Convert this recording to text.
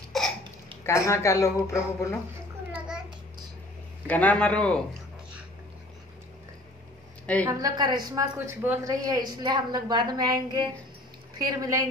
कहाँ का लोग प्रभु बोलो, गाना मारो। हम लोग का रेशमा कुछ बोल रही है, इसलिए हम लोग बाद में आएंगे, फिर मिलेंगे।